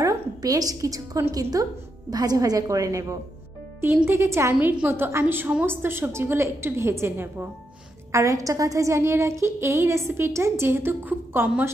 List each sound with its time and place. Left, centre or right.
0.0 s a woman's voice: right
4.8 s a woman's voice: right
8.1 s a woman's voice: right